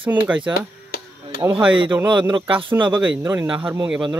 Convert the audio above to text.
Swngmung kaisa, omo hai rokno norok kasuna bagwi norokni naharmung eba norok.